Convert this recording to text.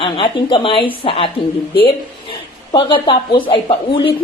Ang ating kamay sa ating dibdib. Pagkatapos ay paulit.